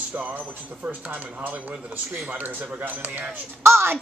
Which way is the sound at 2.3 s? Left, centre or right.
Right.